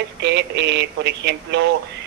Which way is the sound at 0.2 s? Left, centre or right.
Right.